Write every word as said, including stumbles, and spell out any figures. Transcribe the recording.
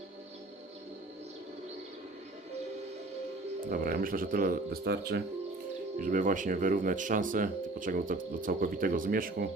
Dobra, ja myślę, że tyle wystarczy. I żeby właśnie wyrównać szanse, to poczekam do, do całkowitego zmierzchu.